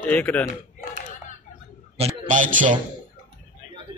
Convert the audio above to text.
1 run. Bye.